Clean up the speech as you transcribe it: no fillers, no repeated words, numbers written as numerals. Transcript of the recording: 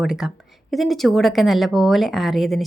കൊടുക്കാം. ഇതിന്റെ ചൂടൊക്കെ നല്ലപോലെ ആറിയതിന്.